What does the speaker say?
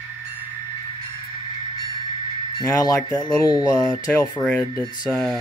Yeah, I like that little Telfred that's